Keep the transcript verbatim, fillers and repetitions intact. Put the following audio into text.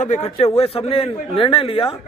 सब इकट्ठे हुए, सबने निर्णय लिया।